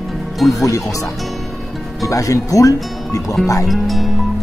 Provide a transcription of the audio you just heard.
Poul vole konsa. Li pa jwenn poul, li pran pay.